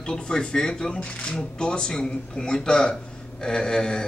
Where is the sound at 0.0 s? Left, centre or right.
Centre.